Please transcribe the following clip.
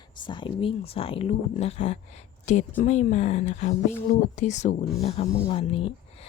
สายวิ่งสายลูดนะคะ7ไม่มานะคะ วิ่งลูดที่0นะคะ เมื่อวานนี้